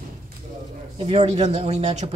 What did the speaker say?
Have you already done the Oni matchup?